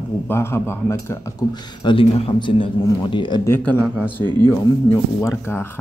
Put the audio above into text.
Bu baax a baax nag ak li nga xam si nag moom moo di déclaration yoom ñu war kaa.